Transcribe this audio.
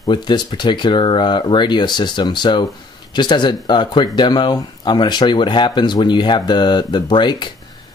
with this particular radio system. So just as a quick demo, I'm going to show you what happens when you have the brake.